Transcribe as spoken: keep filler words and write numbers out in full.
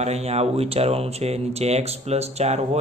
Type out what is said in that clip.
અહીંયા આવું વિચારવાનું છે. નીચે એક્સ પ્લસ ચાર હોય.